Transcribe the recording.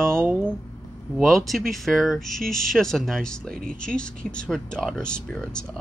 No. Well, to be fair, she's just a nice lady. She keeps her daughter's spirits up.